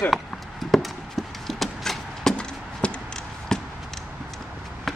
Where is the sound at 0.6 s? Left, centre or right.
Centre.